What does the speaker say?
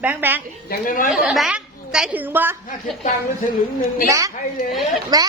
แบงค์แบงค์ อย่างน้อยๆก็ แบงค์ใจถึงบ่ 50 ตังค์หรือสลึงหนึ่ง แบงค์ ใช่เลย แบงค์